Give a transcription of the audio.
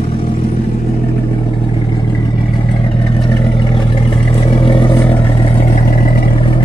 (no speech)